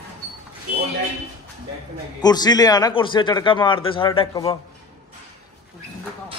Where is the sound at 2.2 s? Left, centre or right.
Centre.